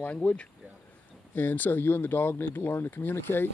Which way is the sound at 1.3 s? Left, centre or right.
Left.